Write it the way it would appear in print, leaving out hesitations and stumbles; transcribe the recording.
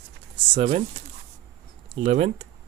7th, 11th.